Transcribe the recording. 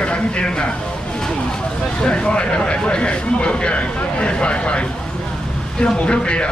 赶紧啦！来过来来过来，过来，过来，快快，这个无晓卖啦。